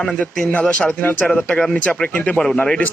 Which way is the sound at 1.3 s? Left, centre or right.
Centre.